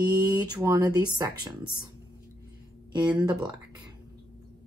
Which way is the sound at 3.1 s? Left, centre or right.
Centre.